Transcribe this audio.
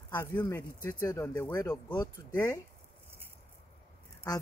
Have you meditated on the word of God today? Have